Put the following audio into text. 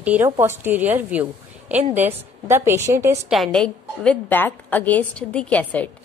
Anteroposterior view. In this, the patient is standing with back against the cassette.